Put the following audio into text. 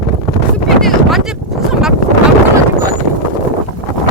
스피드 완전 풍선 막 떨어질 것 같아.